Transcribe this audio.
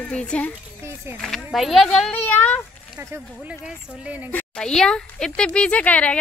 पीछे। पीछे रह गए। भैया जल्दी आ। कछु भूल गए सो लेने। भैया इतने पीछे कह रह गए।